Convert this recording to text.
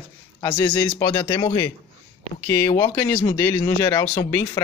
Às vezes eles podem até morrer, porque o organismo deles, no geral, são bem fracos.